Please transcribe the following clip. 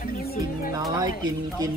กินน้อยกินกิน